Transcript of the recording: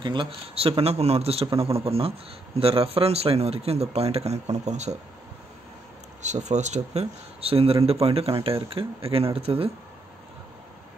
ஓகேங்களா? ஸோ இப்போ என்ன பண்ணணும், அடுத்த ஸ்டெப் என்ன பண்ண போகிறோம்னா இந்த ரெஃபரன்ஸ் லைன் வரைக்கும் இந்த பாயிண்ட்டை கனெக்ட் பண்ண போகிறோம் sir. So first step. So இந்த ரெண்டு பாயிண்ட்டும் கனெக்ட் ஆகிருக்கு. அகைன் அடுத்தது.